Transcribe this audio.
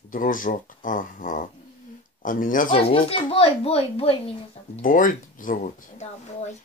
Дружок, ага. А меня зовут... Ой, в смысле, Бой, Бой, Бой меня зовут. Бой зовут? Да, Бой.